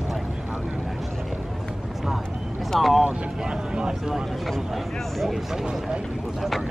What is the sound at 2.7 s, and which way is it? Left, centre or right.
Speech, centre.